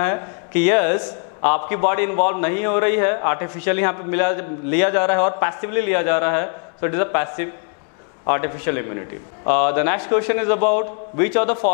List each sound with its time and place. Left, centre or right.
0.0 s a man's voice: centre